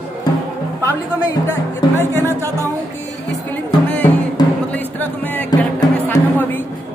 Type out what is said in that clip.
Public को मैं इतना ही कहना चाहता हूँ कि इस फिल्म को मैं मतलब इस तरह तो मैं कैरेक्टर में साथ हूँ अभी।